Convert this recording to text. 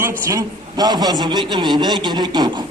Için daha fazla beklemeye de gerek yok.